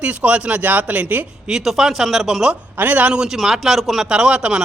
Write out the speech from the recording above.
తీసుకోవాల్సిన జాగ్రత్తలు ఏంటి ఈ తుఫాన్ సందర్భంలో అనే దాని గురించి మాట్లాడుకున్న తర్వాత.